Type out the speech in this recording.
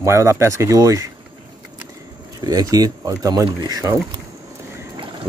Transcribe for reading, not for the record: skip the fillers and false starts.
O maior da pesca de hoje. Deixa eu ver aqui, olha o tamanho do bichão.